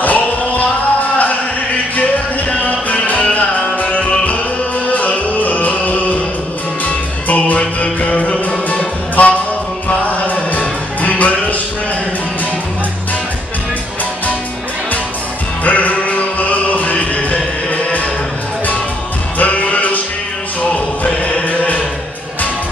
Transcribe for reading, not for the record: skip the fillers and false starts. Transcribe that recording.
Oh, I can't help it, I'm in love with the girl of my best friend. Her lovely hair, her skin so fair.